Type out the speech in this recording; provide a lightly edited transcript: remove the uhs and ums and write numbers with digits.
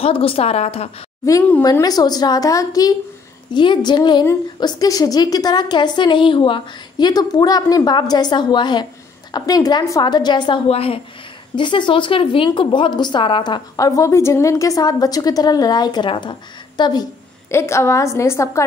बहुत गुस्सा आ रहा था। विंग मन में सोच रहा था कि ये जिंगलिन उसके शजी की तरह कैसे नहीं हुआ, ये तो पूरा अपने बाप जैसा हुआ है, अपने ग्रैंडफादर जैसा हुआ है, जिसे सोचकर विंग को बहुत गुस्सा आ रहा था और वो भी जिंगलिन के साथ बच्चों की तरह लड़ाई कर रहा था। तभी एक आवाज़ ने सबका